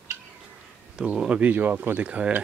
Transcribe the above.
तो अभी जो आपको दिखाया।